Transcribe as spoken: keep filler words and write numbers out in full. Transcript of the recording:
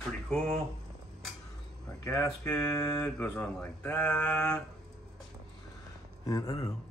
Pretty cool. Our gasket goes on like that. And I don't know.